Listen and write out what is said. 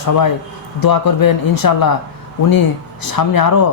সবাই দোয়া করবেন, ইনশাল্লাহ উনি সামনে আরও।